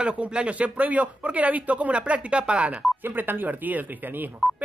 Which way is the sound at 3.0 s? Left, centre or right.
Right.